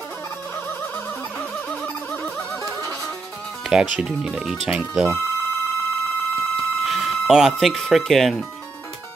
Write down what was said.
I actually do need an E-tank though. Oh, I think frickin'.